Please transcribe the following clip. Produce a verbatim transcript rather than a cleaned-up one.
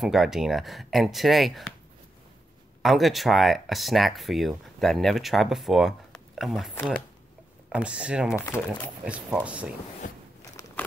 From Gardena, and today I'm gonna try a snack for you that I've never tried before. On my foot. I'm sitting on my foot and it's fall asleep.